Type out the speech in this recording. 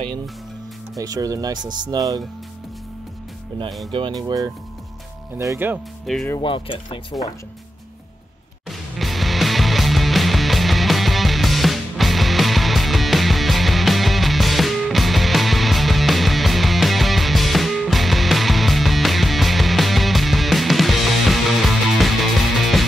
Make sure they're nice and snug. They're not going to go anywhere. And there you go. There's your Wildcat. Thanks for watching.